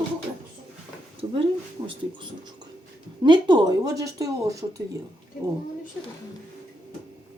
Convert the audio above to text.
То бери ось той кусочок. Не той, отже ж той, о, що ти їла. О. Ти воно не все таке.